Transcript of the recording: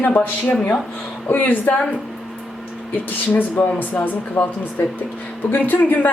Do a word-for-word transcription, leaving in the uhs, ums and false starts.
Başlayamıyor. O yüzden ilk işimiz bu olması lazım. Kahvaltımızı da ettik. Bugün tüm gün ben